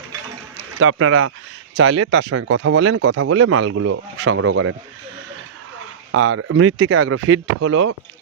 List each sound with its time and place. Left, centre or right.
0.5 s speech: right
6.1 s speech: right